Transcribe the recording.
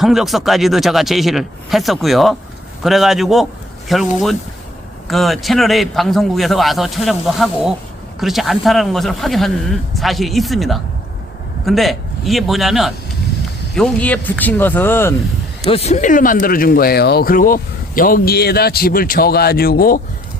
성적서까지도 제가 제시를 했었고요. 그래가지고 결국은 그 채널A 방송국에서 와서 촬영도 하고 그렇지 않다라는 것을 확인한 사실이 있습니다. 근데 이게 뭐냐면 여기에 붙인 것은 요 순밀로 만들어 준 거예요. 그리고 여기에다 집을 져가지고.